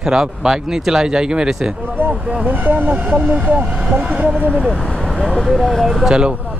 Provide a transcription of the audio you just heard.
खराब, बाइक नहीं चलाई जाएगी मेरे से। मिलते हैं कल, मिलते हैं कल। कितने बजे मिले? चलो।